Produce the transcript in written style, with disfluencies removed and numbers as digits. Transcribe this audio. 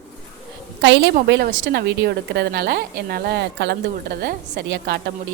கையிலே மொபைலை வச்சுட்டு நான் வீடியோ எடுக்கிறதுனால என்னால் கலந்து விடுறத சரியாக காட்ட முடியல.